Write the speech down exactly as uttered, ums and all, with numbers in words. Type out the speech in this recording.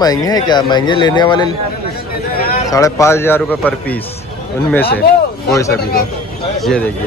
महंगे हैं क्या? महंगे लेने वाले साढ़े पाँच हज़ार रुपये पर पीस, उनमें से कोई सभी को। ये देखिए।